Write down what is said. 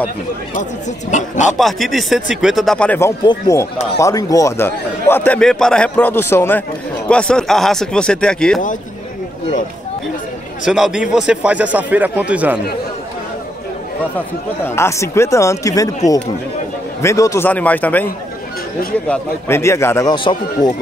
A partir de 150 dá para levar um porco bom, para o engorda, ou até mesmo para a reprodução, né? Qual a raça que você tem aqui? Seu Naldinho, você faz essa feira há quantos anos? Faço há 50 anos. Há 50 anos que vende porco. Vende outros animais também? Vendia gado. Vendia gado, agora só com porco.